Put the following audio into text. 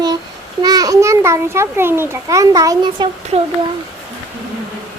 No ib nyob ntaus nws sab plhu, nws rov qab ntaus ib nyob sab plhu dua.